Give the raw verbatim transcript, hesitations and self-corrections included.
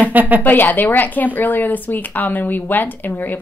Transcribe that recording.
But yeah, they were at camp earlier this week, um, and we went and we were able